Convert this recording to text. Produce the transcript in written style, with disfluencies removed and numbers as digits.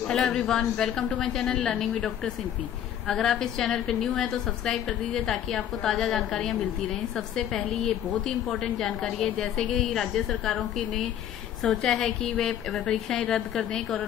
Hello everyone, welcome to my channel learning with doctor Simpi. अगर आप इस channel पर न्यू हैं तो सब्सक्राइब कर दीजिए ताकि आपको ताज़ा जानकारियां मिलती रहें। सबसे पहली ये बहुत ही इंपॉर्टेंट जानकारी है, जैसे कि राज्य सरकारों की ने सोचा है कि वे परीक्षाएं रद्द कर दें।